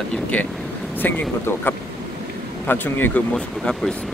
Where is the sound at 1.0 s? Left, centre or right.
Left.